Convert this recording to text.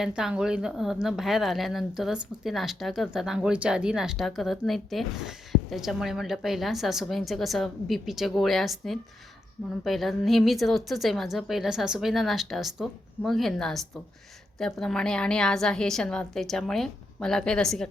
त्यांचं आंघोळीनं बाहेर आल्यानंतरच मग ते नाश्ता करतात. आंघोळीच्या आधी नाश्ता करत नाहीत ते. त्याच्यामुळे म्हटलं पहिला सासूबाईंचं कसं बीपीच्या गोळ्या असतात, म्हणून पहिला नेहमीच रोजचंच आहे माझं, पहिला सासूबाईंना नाश्ता असतो, मग ह्यांना असतो, त्याप्रमाणे. आणि आज आहे शनिवार, त्याच्यामुळे मला काही रसिका.